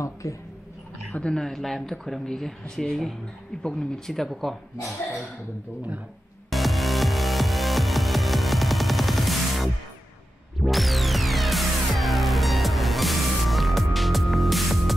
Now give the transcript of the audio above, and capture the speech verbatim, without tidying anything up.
ꯑꯣꯀꯦ, ꯑꯗꯨꯅ ꯂꯥꯏ ꯑꯝꯇ ꯈꯣꯏꯔꯝꯈꯤꯒꯦ ꯉꯁꯤ ꯑꯩꯒꯤ ꯏꯄꯣꯛ ꯅꯨꯃꯤꯠꯁꯤꯗꯕꯀꯣ꯫